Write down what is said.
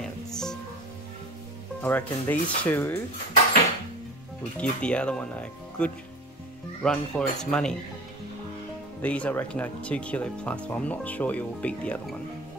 I reckon these two will give the other one a good run for its money. These I reckon are 2 kilo plus, but I'm not sure it will beat the other one.